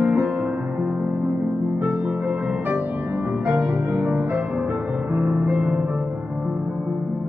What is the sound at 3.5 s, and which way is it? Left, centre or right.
Music, right.